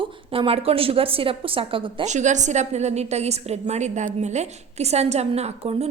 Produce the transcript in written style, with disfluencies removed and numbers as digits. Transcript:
ನಾವು ಮಾಡ್ಕೊಂಡು sugar syrup ಸಾಕಾಗುತ್ತೆ. ಶುಗರ್ ಸಿರಪ್ನೆಲ್ಲ ನೀಟಾಗಿ ಸ್ಪ್ರೆಡ್ ಮಾಡಿದ್ದಾದಮೇಲೆ ಕಿಸಾನ್ ಜಾಮ್ನ ಹಾಕ್ಕೊಂಡು.